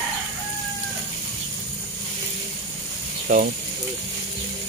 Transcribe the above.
Tong.